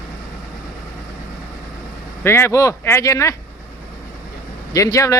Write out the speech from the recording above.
เป็นไงภูแอร์เย็นไหม เย็นเชียบเลย